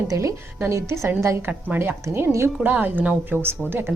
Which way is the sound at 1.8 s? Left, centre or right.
Right.